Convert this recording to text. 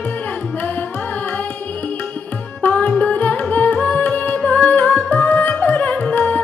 Pandurang Hari बोलो पांडुरंग.